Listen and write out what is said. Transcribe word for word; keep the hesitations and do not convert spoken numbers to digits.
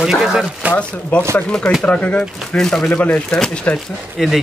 ठीक है सर। पास box pack में कई तरह के प्रिंट अवेलेबल है इस टाइप इस टाइप से। ये देखिए।